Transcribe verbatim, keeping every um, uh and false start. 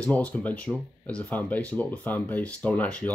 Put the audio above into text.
It's not as conventional as a fan base. A lot of the fan base don't actually